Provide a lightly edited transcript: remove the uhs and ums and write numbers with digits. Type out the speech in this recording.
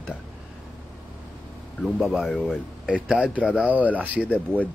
Lumba para llover. Está el Tratado de las Siete Puertas.